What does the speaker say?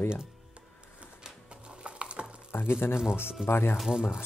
Aquí tenemos varias gomas.